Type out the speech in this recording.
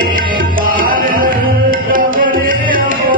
(no speech)